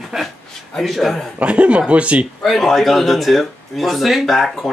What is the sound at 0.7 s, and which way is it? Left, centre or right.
Speech, centre.